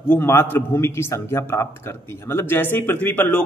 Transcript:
वो मातृभूमि की संज्ञा प्राप्त करती है। मतलब जैसे ही पृथ्वी पर लोग